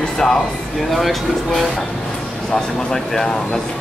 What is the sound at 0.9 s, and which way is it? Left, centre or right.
Speech, centre.